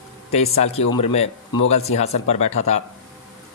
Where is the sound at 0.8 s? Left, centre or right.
Left.